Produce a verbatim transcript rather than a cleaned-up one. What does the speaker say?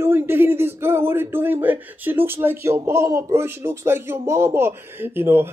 Doing dating this girl? What are you doing, man? She looks like your mama, bro. She looks like your mama. You know.